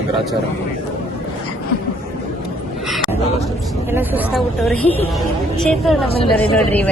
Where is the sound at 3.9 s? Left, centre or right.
Centre.